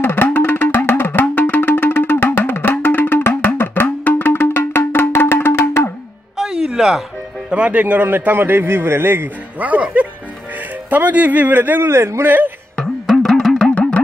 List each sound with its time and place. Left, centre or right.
0.0 s music: left
6.3 s music: centre
7.5 s a man's voice: right
9.6 s speech: right
11.9 s speech: right
12.3 s a sound: right
13.1 s music: centre